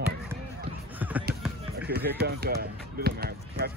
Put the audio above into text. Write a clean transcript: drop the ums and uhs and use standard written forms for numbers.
Okay, here comes Little Matt.